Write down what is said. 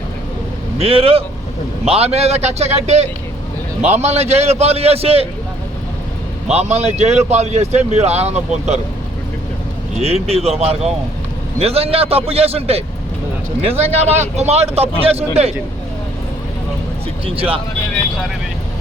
మీరు మా మీద కక్ష కట్టి మమ్మల్ని జైలు పాలు చేస్తే మీరు ఆనందం పొందుతారు. ఏంటి ఈ దుర్మార్గం? నిజంగా తప్పు చేసుంటే, నిజంగా మా కుమారుడు తప్పు చేసుంటే శిక్షించిన.